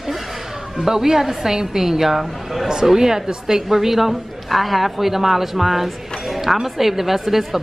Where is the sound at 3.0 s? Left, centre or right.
Centre.